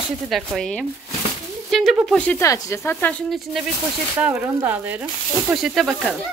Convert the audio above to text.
Poşeti de koyayım. Şimdi bu poşeti açacağız. Hatta şunun içinde bir poşet daha var. Onu da alıyorum. Bu poşete bakalım.